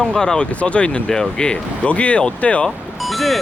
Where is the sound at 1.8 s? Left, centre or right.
Left.